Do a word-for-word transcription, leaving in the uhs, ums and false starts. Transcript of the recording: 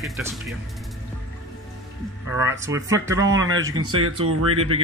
It disappear. Alright, so we've flicked it on, and as you can see, it's already beginning.